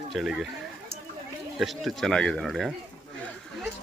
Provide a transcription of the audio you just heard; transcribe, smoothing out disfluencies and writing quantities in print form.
ಚಳಿಗೆ ಎಷ್ಟು ಚೆನ್ನಾಗಿದೆ ನೋಡಿ.